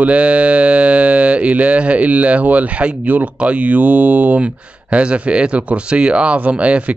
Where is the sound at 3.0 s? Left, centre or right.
Right.